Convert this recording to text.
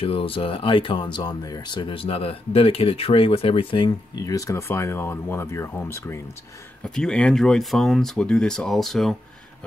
Those icons on there. So there's not a dedicated tray with everything. You're just going to find it on one of your home screens. A few Android phones will do this also.